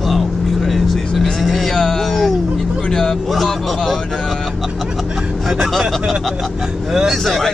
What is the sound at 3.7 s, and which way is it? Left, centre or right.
Vehicle, centre.